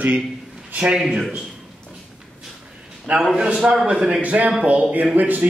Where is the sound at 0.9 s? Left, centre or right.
Centre.